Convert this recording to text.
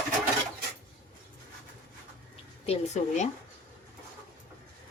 तेल सोडूया.